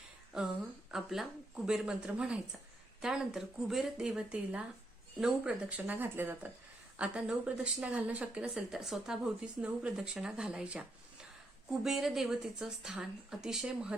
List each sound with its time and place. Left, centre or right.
0.3 s speech: centre; by 6.5 s right
6.9 s speech: centre